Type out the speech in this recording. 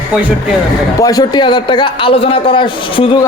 65,000 টাকা। 65,000 টাকা। আলোচনা করার সুযোগ।